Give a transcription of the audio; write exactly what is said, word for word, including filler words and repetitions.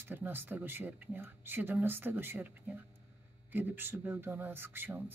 czternastego sierpnia, siedemnastego sierpnia, kiedy przybył do nas ksiądz.